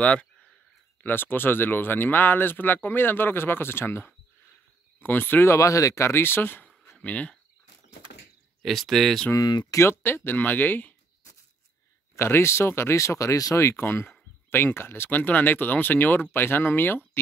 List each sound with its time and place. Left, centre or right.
0.0 s a sound: centre
1.0 s speech: left
5.0 s speech: left
5.5 s speech: left
7.0 s speech: left
8.6 s speech: centre
9.3 s speech: left
9.8 s speech: left
12.2 s speech: left
13.7 s speech: left